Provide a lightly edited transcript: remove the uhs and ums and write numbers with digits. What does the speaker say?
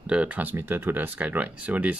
the transmitter to the Skydroid. So this